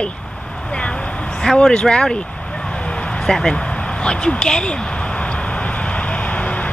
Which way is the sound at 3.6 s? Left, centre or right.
Left.